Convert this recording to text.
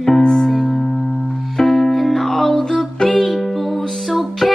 Insane. And all the people so.